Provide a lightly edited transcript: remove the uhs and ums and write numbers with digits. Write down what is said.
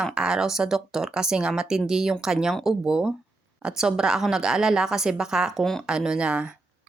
Araw sa doktor kasi nga matindi yung kanyang ubo. At sobra ako nag-aalala kasi baka kung ano na.